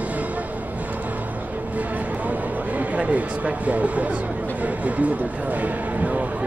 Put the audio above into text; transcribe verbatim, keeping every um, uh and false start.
You kind of expect that. That's what they do with their time, you know?